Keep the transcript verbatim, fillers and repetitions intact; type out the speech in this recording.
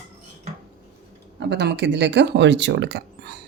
അപ്പോൾ നമുക്കിതിലേക്ക് ഒഴിച്ചു കൊടുക്കാം.